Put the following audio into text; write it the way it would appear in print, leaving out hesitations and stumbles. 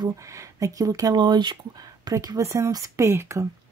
naquilo que é lógico, para que você não se perca.